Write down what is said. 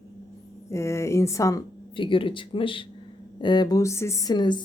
İnsan figürü çıkmış. Bu sizsiniz.